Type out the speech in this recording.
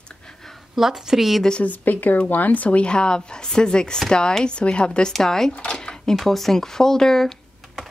Lot 3, this is bigger one. So we have Sizzix die. So we have this die, embossing folder.